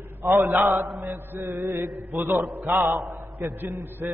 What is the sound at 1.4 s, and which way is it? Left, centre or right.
Mantra, right.